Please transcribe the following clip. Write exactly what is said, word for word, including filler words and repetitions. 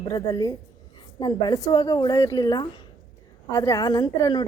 ಗೊಬ್ಬರದಲ್ಲಿ ನಾನು ಬಳಸುವಾಗ ಹುಳ ಇರಲಿಲ್ಲ, ಆದರೆ ಆ ನಂತರ ನೋಡಿ.